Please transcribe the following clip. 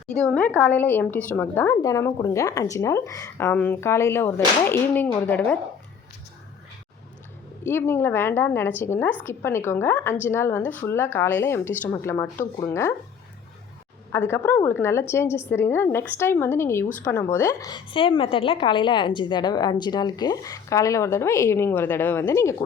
இதுவுமே காலையில் empty stomach தான். தினமும் கொடுங்க. 5 நாள் காலையில் ஒரு தடவை, ஈவினிங் ஒரு தடவை. ஈவினிங்கில் வேண்டான்னு நினச்சிங்கன்னா ஸ்கிப் பண்ணிக்கோங்க. 5 நாள் வந்து ஃபுல்லாக காலையில் எம்டி ஸ்டொமக்கில் மட்டும் கொடுங்க. அதுக்கப்புறம் உங்களுக்கு நல்ல சேஞ்சஸ் தெரியுதுன்னா நெக்ஸ்ட் டைம் வந்து நீங்கள் யூஸ் பண்ணும்போது சேம் மெத்தடில் காலையில் 5 தடவை, 5 நாளுக்கு காலையில் ஒரு தடவை, ஈவினிங் ஒரு தடவை வந்து நீங்கள்.